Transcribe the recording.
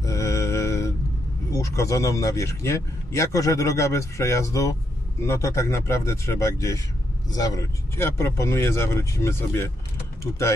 uszkodzoną nawierzchnię. Jako że droga bez przejazdu, no to tak naprawdę trzeba gdzieś zawrócić. Ja proponuję, zawrócimy sobie tutaj.